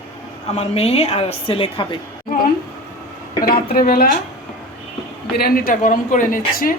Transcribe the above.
আমার মেয়ে আর ছেলে খাবে। এখন রাত্রেবেলা বিরিয়ানিটা গরম করে নিচ্ছি।